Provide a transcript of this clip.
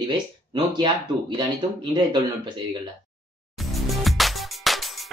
Device Nokia 2. இது அனைத்தும் இன்றைய தொழில்நுட்ப செய்திகள்ல.